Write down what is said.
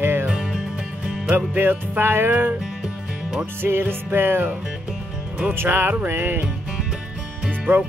Hell. But we built the fire, won't you see the spell? We'll try to rain these broken.